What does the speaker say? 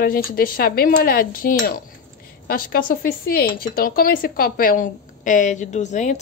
Pra gente deixar bem molhadinho, ó. Acho que é o suficiente. Então, como esse copo é de 200,